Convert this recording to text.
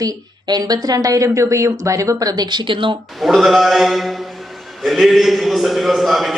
82,000 രൂപയും വരവ് പ്രതീക്ഷിക്കുന്നു. കൂടുതലായി LED tube സെറ്റുകൾ സ്ഥാപിക്കാൻ.